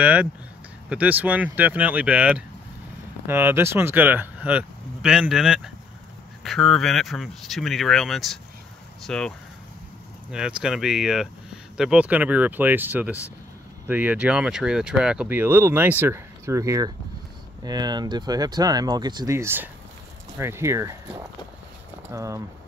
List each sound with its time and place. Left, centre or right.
0.0 s speech: centre
10.3 s speech: centre